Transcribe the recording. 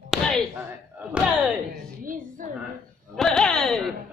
Hey. Hey. Hey.